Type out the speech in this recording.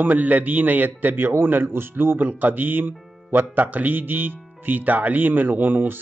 هم الذين يتبعون الأسلوب القديم والتقليدي في تعليم.